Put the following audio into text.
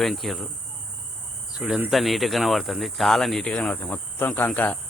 పెంచారు. చూడు ఎంత నీట్గా కనబడుతుంది, చాలా నీట్గా కనబడుతుంది. మొత్తం కంక.